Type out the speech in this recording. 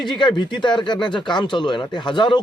जी काय भीती तयार करण्याचं काम चालू आहे ना, ते हजारो.